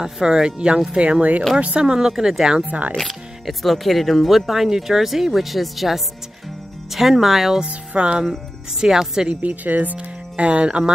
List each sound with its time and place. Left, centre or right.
0.0 s a woman's voice: centre
2.6 s speech: right
3.0 s speech: centre
7.6 s speech: right
8.3 s speech: centre
9.3 s speech: right
9.9 s speech: right